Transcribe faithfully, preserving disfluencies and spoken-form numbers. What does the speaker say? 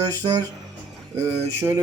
Arkadaşlar, şöyle.